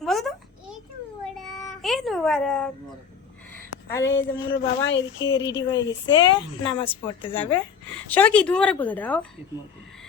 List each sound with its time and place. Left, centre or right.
0.0 s a sound: centre
3.9 s a woman's voice: centre
4.5 s speech: left
5.9 s a woman's voice: centre
8.1 s speech: centre